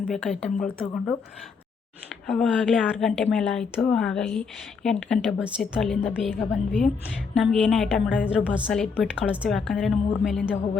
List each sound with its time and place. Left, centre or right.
0.1 s speech: centre
2.2 s speech: centre